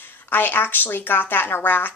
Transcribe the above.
I actually got that in a rack.